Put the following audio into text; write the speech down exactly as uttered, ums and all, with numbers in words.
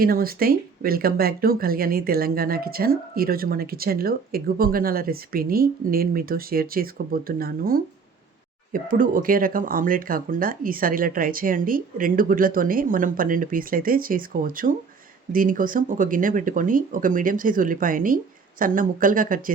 నమస్తే, welcome back to Kalyani Telangana kitchen. ఈరోజు మన కిచెన్లో ఎగ్గు పొంగనాల రెసిపీని నేను మీతో షేర్ చేసుకోబోతున్నాను. ఎప్పుడు ఒకే రకం ఆమ్లెట్ కాకుండా ఈసారి ఇలా ట్రై చేయండి. రెండు గుడ్లతోనే మనం పన్నెండు పీసులు అయితే చేసుకోవచ్చు. దీనికోసం ఒక గిన్నె పెట్టుకొని ఒక మీడియం సైజ్ ఉల్లిపాయని సన్న ముక్కలుగా కట్ చేసి.